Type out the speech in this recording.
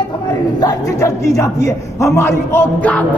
हमारी रिजल्ट से जज की जाती है, हमारी औकात।